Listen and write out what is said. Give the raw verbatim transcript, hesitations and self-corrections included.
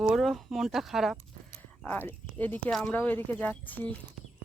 ওরও মনটা খারাপ। আর এদিকে আমরাও এদিকে যাচ্ছি।